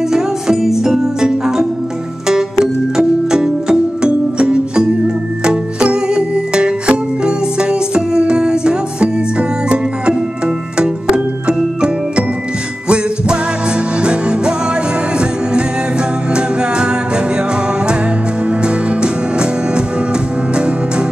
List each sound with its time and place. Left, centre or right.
0.1 s music: centre
16.3 s music: centre
18.5 s music: right